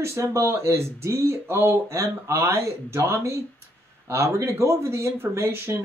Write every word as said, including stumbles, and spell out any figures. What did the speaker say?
Symbol is D O M I, Domi. Uh, we're gonna go over the information.